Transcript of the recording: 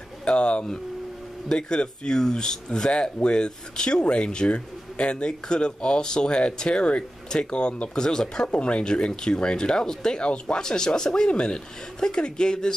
They could have fused that with Kyuranger, and they could have also had Tarek take on the, because there was a Purple Ranger in Kyuranger. I was watching the show. I said, wait a minute, they could have gave this